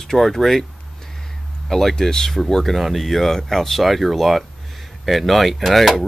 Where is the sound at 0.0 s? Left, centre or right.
Centre.